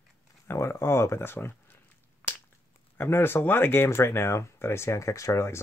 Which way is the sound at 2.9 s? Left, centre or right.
Left.